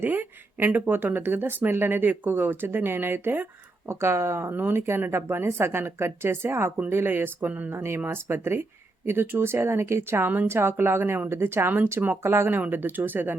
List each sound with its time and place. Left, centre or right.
0.0 s speech: right